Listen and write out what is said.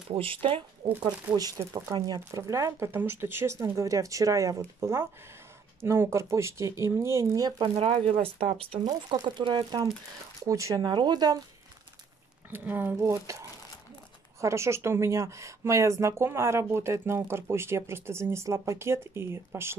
Почтой. Укрпочтой пока не отправляем, потому что, честно говоря, вчера я вот была на Укрпочте, и мне не понравилась та обстановка, которая там, куча народа. Вот. Хорошо, что у меня моя знакомая работает на Укрпочте. Я просто занесла пакет и пошла.